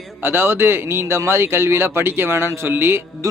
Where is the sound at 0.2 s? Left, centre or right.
Right.